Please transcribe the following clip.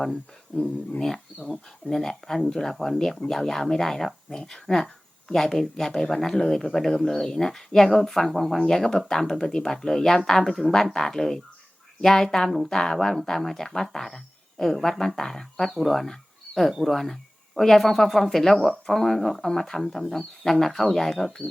เนี่ย นี่แหละท่านจุฬาภรณ์เรียกยาวๆไม่ได้แล้วนะยายไปวันนั้นเลยไปประเดิมเลยนะยายก็ฟังยายก็แบบตามไปปฏิบัติเลยยายตามไปถึงบ้านตาดเลย ยายตามหลวงตาว่าหลวงตามาจากบ้านตาดอ่ะวัดบ้านตาดอ่ะวัดอุดรอ่ะอุดรอ่ะโอ้ยายฟังเสร็จแล้วฟังเอามาทำหนักๆเข้ายายก็ถึง